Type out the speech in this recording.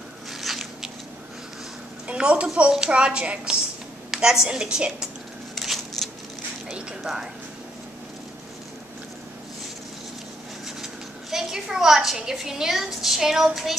And multiple projects that's in the kit that you can buy. Thank you for watching. If you're new to the channel, please